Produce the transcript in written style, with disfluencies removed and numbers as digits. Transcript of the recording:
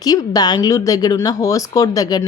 బెంగళూరు దగ్గర ఉన్న హోస్కోట్ దగ్గర.